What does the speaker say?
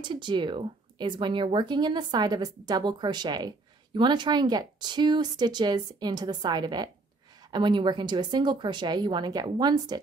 To do is when you're working in the side of a double crochet, you want to try and get 2 stitches into the side of it. And when you work into a single crochet, you want to get 1 stitch.